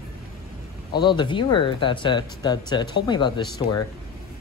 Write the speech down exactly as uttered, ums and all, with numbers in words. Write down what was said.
Although the viewer that, uh, that uh, told me about this store